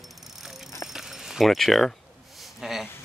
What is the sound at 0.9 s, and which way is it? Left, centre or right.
Keys jangling, centre.